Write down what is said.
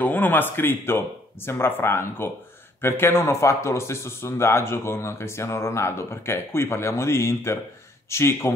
Uno mi ha scritto, mi sembra Franco, perché non ho fatto lo stesso sondaggio con Cristiano Ronaldo? Perché qui parliamo di Inter, ci